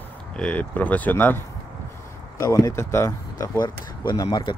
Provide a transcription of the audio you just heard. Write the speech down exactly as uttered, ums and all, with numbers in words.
eh, profesional. Está bonita, está, está fuerte, buena marca.